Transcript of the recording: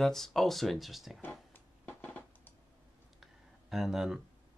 That's also interesting. And then